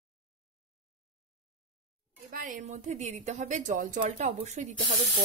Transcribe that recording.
এবার এর মধ্যে দিয়ে দিতে হবে জল। জলটা অবশ্যই দিতে হবে।